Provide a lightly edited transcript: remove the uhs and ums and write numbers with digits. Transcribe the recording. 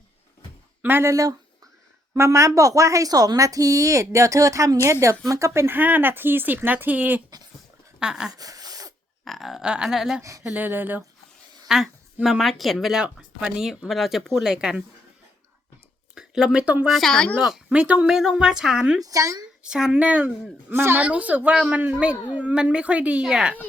มาเร็วๆมาม่าบอกว่าให้2 นาที เดี๋ยวเธอทำอย่างเงี้ยเดี๋ยวมันก็เป็น5 นาที10 นาที อ่ะอ่ะ อ่ะเออเร็วเร็วเร็วเร็วเร็ว อ่ะมาม่าเขียนไว้แล้ว วันนี้เราจะพูดอะไรกัน เราไม่ต้องว่าฉันหรอก ไม่ต้องว่าฉัน ฉัน ฉันเนี่ยมาม่ารู้สึกว่ามันไม่ค่อยดีอ่ะ